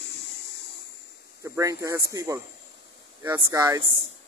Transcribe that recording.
to bring to his people. Yes, guys.